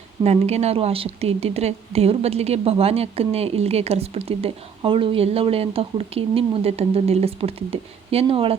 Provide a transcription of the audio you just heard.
ನನಗೇನಾದ್ರು ಆ ಶಕ್ತಿ ಇದ್ದಿದ್ರೆ ದೇವ್ರ ಬದಲಿಗೆ ಭವಾನಿ ಅಕ್ಕನ್ನೇ ಇಲ್ಲಿಗೆ ಕರೆಸ್ಬಿಡ್ತಿದ್ದೆ. ಅವಳು ಎಲ್ಲವಳೆ ಅಂತ ಹುಡುಕಿ ನಿಮ್ಮ ಮುಂದೆ ತಂದು ನಿಲ್ಲಿಸ್ಬಿಡ್ತಿದ್ದೆ ಎನ್ನುವಳ.